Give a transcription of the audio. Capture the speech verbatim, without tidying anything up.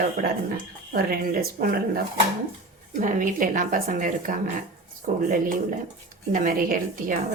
தேவைப்படாதுங்க. ஒரு ரெண்டு ஸ்பூன் இருந்தால் போதும். வீட்டில் எல்லாம் பசங்க இருக்காங்க, ஸ்கூலில் லீவில் இந்த மாதிரி ஹெல்த்தியாக.